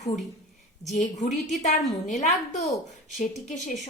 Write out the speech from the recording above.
ঘুড়ি। যে ঘুড়িটি তার মনে লাগতো সেটিকে সে।